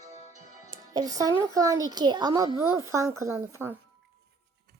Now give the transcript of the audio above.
Efsane klan 2 ama bu fan klanı fan.